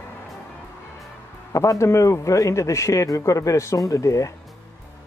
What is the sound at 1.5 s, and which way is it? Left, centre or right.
Speech, left.